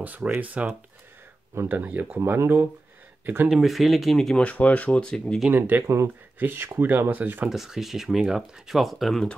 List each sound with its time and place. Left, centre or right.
0.0 s speech: right
3.4 s speech: centre
4.5 s speech: centre
5.5 s speech: right
7.4 s speech: centre